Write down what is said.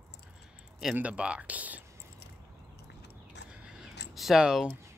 in the box. So,